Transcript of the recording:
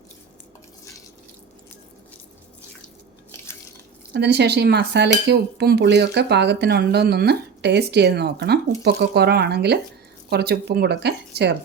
അതിനുശേഷം ഈ മസാലയ്ക്ക് ഉപ്പും പുളിയൊക്കെ പാകത്തിനുണ്ടോയെന്നൊന്ന് ടേസ്റ്റ് ചെയ്ത് നോക്കണം. ഉപ്പൊക്കെ കുറവാണെങ്കിൽ കുറച്ച് ഉപ്പും കൂടെയൊക്കെ ചേർത്ത്.